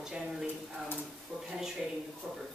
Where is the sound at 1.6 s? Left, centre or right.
Centre.